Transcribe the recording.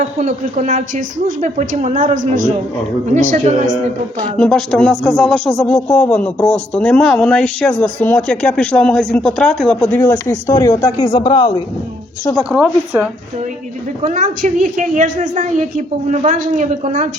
Рахунок виконавчої служби, потім вона розмежовує. Вони ще до нас не попали. Ну, бачите, вона сказала, що заблоковано просто. Нема, вона іщезла сума. От як я пішла в магазин, потратила, подивилася історію, отак і забрали. Що так робиться? То і виконавчі в їх, я ж не знаю, які повноваження виконавчої.